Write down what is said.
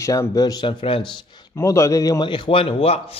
هشام Birds and Friends. الموضوع ديال اليوم الاخوان هو.